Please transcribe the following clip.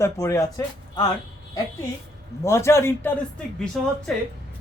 পড়ে আছে। আর একটি মজার ইন্টারেস্টিং বিষয় হচ্ছে,